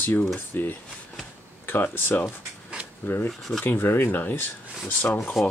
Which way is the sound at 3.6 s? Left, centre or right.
Left.